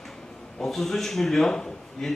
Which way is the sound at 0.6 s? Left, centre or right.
Centre.